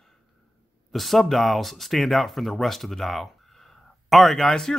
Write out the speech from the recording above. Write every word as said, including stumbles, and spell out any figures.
The subdials stand out from the rest of the dial. All right, guys, here's